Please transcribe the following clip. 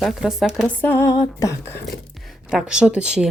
Краса, краса. Так, що тут ще є?